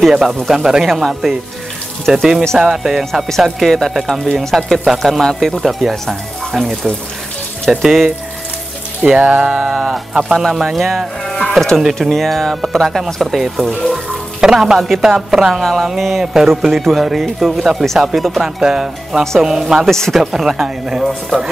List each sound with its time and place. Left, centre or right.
0.1 s a woman's voice: centre
3.1 s speech: centre
7.8 s speech: centre
9.1 s speech: right
9.8 s speech: centre
10.1 s a woman's voice: centre
14.4 s a woman's voice: centre
18.6 s a woman's voice: centre
19.9 s speech: centre
20.2 s a woman's voice: centre
21.0 s speech: centre